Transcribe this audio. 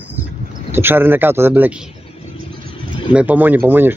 Το ψάρι είναι κάτω, δεν μπλέκει. Με υπομονή, υπομονή.